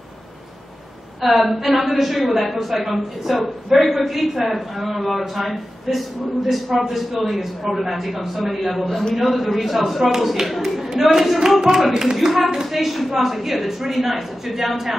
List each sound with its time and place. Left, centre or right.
1.2 s a woman's voice: centre
8.8 s a man's voice: centre
10.4 s a sound: centre
11.1 s a woman's voice: centre